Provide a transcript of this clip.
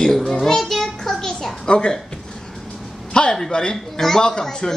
We do cookie show. Okay. Hi everybody, and welcome to